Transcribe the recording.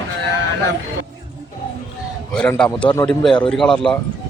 അപ്പോൾ രണ്ടാമത്തെ പറഞ്ഞോടിയും വേറെ ഒരു കളറിലാണ്.